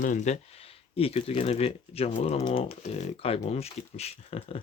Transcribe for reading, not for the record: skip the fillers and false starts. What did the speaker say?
Önde iyi kötü gene bir cam olur ama o kaybolmuş gitmiş.